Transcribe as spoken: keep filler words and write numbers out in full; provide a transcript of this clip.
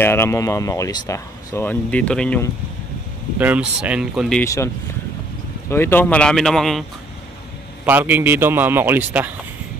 Bayaran mo, mga makulista. So andito rin yung terms and condition. So ito, marami namang parking dito, mga makulista.